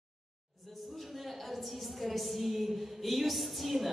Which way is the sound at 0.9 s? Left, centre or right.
Centre.